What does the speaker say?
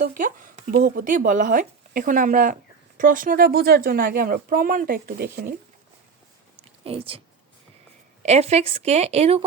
বহুপদী বলা হয়। এখন আমরা প্রশ্নটা বোঝার জন্য আগে আমরা প্রমাণটা একটু দেখে নিই। এই যে এফ এক্সকে এরকম।